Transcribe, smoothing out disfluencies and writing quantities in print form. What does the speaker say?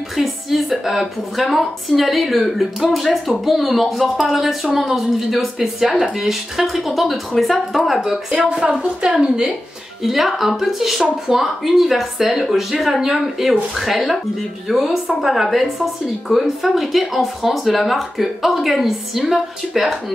Précise pour vraiment signaler le bon geste au bon moment. Je vous en reparlerai sûrement dans une vidéo spéciale, mais je suis très très contente de trouver ça dans la box. Et enfin pour terminer, il y a un petit shampoing universel au géranium et au frêle. Il est bio, sans parabènes, sans silicone, fabriqué en France de la marque Organissime. Super,